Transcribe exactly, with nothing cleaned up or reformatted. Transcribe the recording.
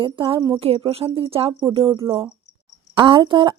তার মুখে প্রশান্তির চাপ ফুটে উঠল আর তার।